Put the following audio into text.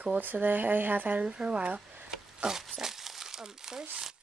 Cool, so I have had them for a while. Oh, sorry. First.